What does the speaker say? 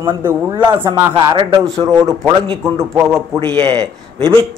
வந்து உல்லாசமாக அரடவுசரோடு புழங்கி கொண்டு போகக்கூடிய.